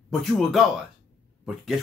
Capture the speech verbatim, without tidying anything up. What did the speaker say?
But you were God. But guess